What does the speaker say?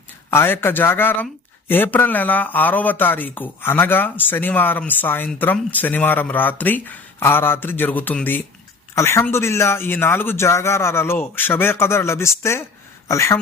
ఆ యొక్క జాగారం ఏప్రిల్ నెల 6వ తారీఖు అనగా శనివారం సాయంత్రం, శనివారం రాత్రి, ఆ రాత్రి జరుగుతుంది. అల్హమ్దులిల్లా, ఈ 4 జాగారాలలో షబే ఖదర్ లభిస్తే.